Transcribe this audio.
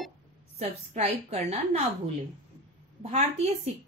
Subscribe करना ना भूलें। भारतीय सिक्कों।